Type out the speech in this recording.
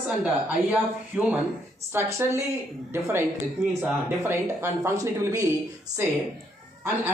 And eye of human structurally different, it means different, and function it will be same. And